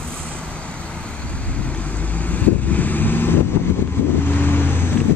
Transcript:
(no speech)